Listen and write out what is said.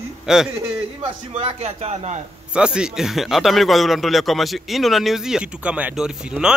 Hii mashimo yake achana nayo. Sasa hata mimi nilikuwa unanitolea kwa mashimo. Hii ndio unaniuzia? Kitu kama ya dolphin. Unaona?